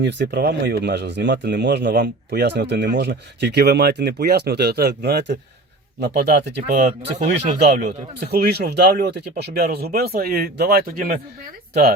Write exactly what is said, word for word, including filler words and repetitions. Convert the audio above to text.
Мені всі права мої обмежили, знімати не можна, вам пояснювати не можна. Тільки ви маєте не пояснювати, а так, знаєте, нападати, типу, психологічно вдавлювати. Психологічно вдавлювати, типу, щоб я розгубився, і давай тоді ми. Зробились? Так.